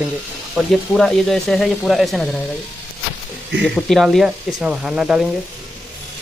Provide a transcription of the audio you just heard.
और ये पूरा, ये जो ऐसे है, ये पूरा ऐसे नजर आएगा। ये पुट्टी डाल दिया, इसमें अब हार्डनर डालेंगे।